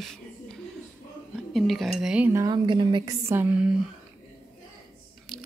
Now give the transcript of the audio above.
Indigo there. Now I'm going to mix some.